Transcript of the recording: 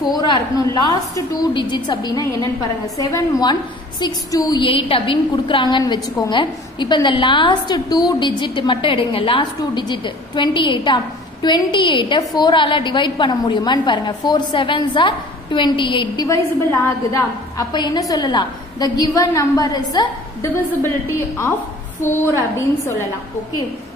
4ஆ இருக்கணும். Last two digits அப்படின்னா என்னன்னு பாருங்க. 71628 அப்படின்னு கொடுக்குறாங்கன்னு வச்சுக்கோங்க. இப்போ இந்த last two digit மட்டும் எடுங்க. Last two digit 28ஆ? 28ஐ 4ஆல divide பண்ண முடியுமான்னு பாருங்க. 4 sevens are 28. Divisible ஆகுதா? அப்ப என்ன சொல்லலாம்? The given number is a divisibility of 4 அப்படின்னு சொல்லலாம். ஓகே.